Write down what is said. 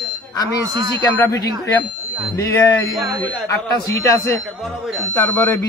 আমি CC camera fitting করি, 8টা seat আছে, তারপরে।